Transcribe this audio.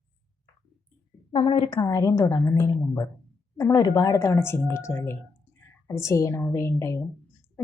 നമ്മളൊരു കാര്യം തുടങ്ങുന്നതിന് മുമ്പ് നമ്മൾ ഒരുപാട് തവണ ചിന്തിക്കുമല്ലേ, അത് ചെയ്യണോ വേണ്ടയോ?